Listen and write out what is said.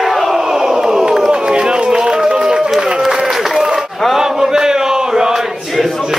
Fucking hell, no, unlucky man. And we'll be alright.